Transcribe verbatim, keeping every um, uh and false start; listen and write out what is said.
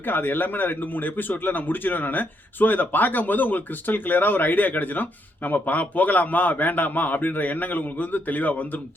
அது எல்லாமே நான் ரெண்டு மூணு எபிசோட்ல நான் முடிச்சிடுவேன் நான். ஸோ இதை பார்க்கும்போது உங்களுக்கு கிறிஸ்டல் கிளியராக ஒரு ஐடியா கிடைச்சிடும். நம்ம பா போகலாமா வேண்டாமா அப்படின்ற எண்ணங்கள் உங்களுக்கு வந்து தெளிவாக வந்துடும்.